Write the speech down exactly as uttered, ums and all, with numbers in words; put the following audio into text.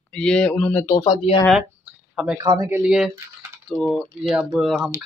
ये उन्होंने तोहफ़ा दिया है हमें खाने के लिए, तो ये अब हम।